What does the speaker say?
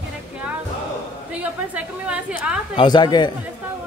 Quiere que haga? Sí, yo pensé que me iba a decir, ah, o sea que molestado.